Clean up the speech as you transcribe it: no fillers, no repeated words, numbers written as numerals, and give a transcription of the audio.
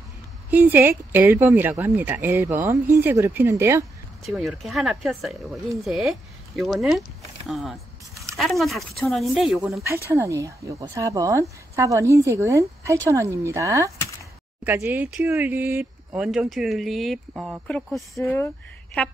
흰색 앨범이라고 합니다. 앨범 흰색으로 피는데요. 지금 이렇게 하나 폈어요. 요거 흰색. 요거는 다른 건 다 9,000원인데 요거는 8,000원이에요. 요거 4번 흰색은 8,000원입니다. 지금까지 튤립, 원종 튤립, 크로커스, 샵.